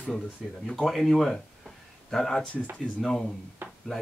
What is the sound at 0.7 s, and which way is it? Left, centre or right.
Speech, centre.